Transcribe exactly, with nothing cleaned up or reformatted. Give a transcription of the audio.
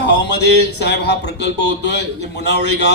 गावामध्ये साहेब हा प्रकल्प होतोय, ते मुनावळे गाव.